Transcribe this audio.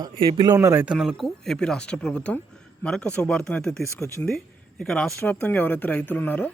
ఏపీలో ఉన్న రైతన్నలకు ఏపీ రాష్ట్ర ప్రభుత్వం మరొక శుభార్తనైతే తీసుకొచ్చింది. ఇక రాష్ట్ర వ్యాప్తంగా ఎవరైతే రైతులు ఉన్నారో